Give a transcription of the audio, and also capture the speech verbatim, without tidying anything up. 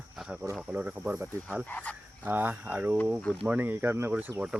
আশা কৰোঁ সকলোৰে খবৰ পাতি ভাল। আহ, আৰু গুড মৰ্ণিং এই কাৰণে কৰিছোঁ, বৰ্তমান।